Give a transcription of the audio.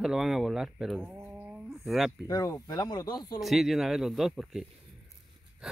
Se lo van a volar, pero rápido. Pero pelamos los dos o solo Sí, de una vez los dos, porque.